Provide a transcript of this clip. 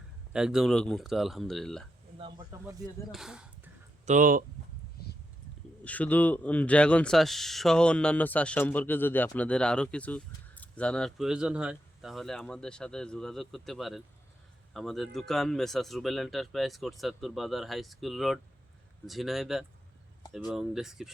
একদম রোগমুক্ত আলহামদুলিল্লাহ। নাম্বার টাম্বার দিয়ে দেন আপনি। তো শুধু ড্রাগন চাষ সহ অন্যান্য চাষ সম্পর্কে যদি আপনাদের আরও কিছু জানার প্রয়োজন হয় তাহলে আমাদের সাথে যোগাযোগ করতে পারেন। আমাদের দোকান মেসার্স রুবেল এন্টারপ্রাইজ, কোটচাঁদপুর বাজার, high school road, Jhenaidah, এবং ডেসক্রিপশন।